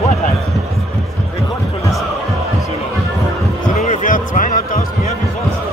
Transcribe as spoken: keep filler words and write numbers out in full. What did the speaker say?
Rekordheit. Rekordkulisse. Sind ungefähr zweieinhalbtausend mehr wie sonst.